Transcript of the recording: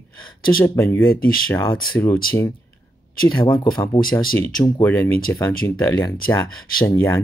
这是本月第12次入侵。据台湾国防部消息，中国人民解放军的两架沈阳。